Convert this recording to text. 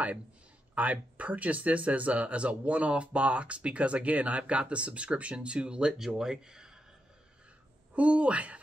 I purchased this as a one-off box because, again, I've got the subscription to LitJoy, who